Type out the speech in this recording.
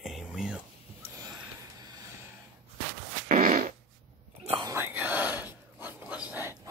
A meal. Oh my god, what was that?